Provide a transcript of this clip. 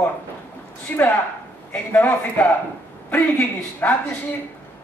Σήμερα ενημερώθηκα πριν γίνει η συνάντηση.